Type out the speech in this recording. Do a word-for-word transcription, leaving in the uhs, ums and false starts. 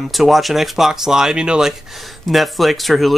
To watch an Xbox Live, you know, like Netflix or Hulu.